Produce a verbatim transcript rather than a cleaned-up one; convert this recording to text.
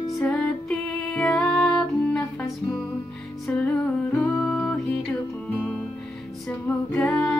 Setiap nafasmu, seluruh hidupmu, semoga.